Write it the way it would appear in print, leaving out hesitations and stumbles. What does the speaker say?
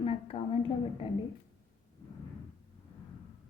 నాకు కామెంట్లో పెట్టండి.